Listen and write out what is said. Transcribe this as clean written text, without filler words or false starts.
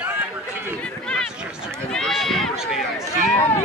Number 2, West Chester University versus AIC.